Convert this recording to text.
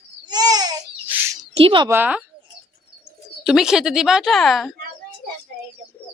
কি বাবা, তুমি খেতে দিবা এটা?